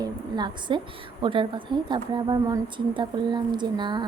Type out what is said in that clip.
লাগছে ওটার কথাই। তারপরে আবার মন চিন্তা করলাম যে না।